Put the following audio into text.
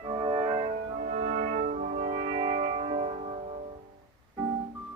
(no speech)